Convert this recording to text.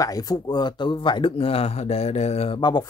Vải phụ, túi vải đựng để bao bọc.